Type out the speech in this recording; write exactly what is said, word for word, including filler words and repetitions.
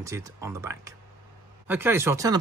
On the back. Okay, so I'll turn the